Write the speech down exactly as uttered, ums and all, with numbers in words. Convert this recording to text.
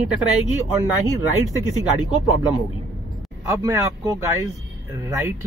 टकराएगी और ना ही राइट से किसी गाड़ी को प्रॉब्लम होगी। अब मैं आपको गाइज राइट।